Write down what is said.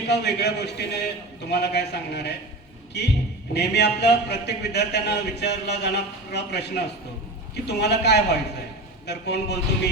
एका वेगळ्या गोष्टीने तुम्हाला काय सांगणार आहे की नेहमी आपला प्रत्येक विद्यार्थ्यांना विचारला जाणारा प्रश्न असतो की तुम्हाला काय व्हायचं आहे? तर कोण बोलतो मी.